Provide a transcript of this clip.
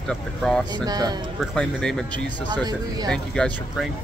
Up the cross and to proclaim the name of Jesus. So thank you guys for praying.